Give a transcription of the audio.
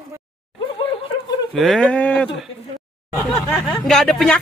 Nggak ada penyakit.